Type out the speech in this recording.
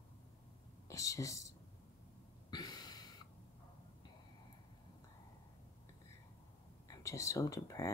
It's just, I'm just so depressed.